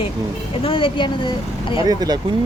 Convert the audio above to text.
എന്തോ തെറ്റിയാണിത്? അറിയത്തില്ല. കുഞ്ഞ്.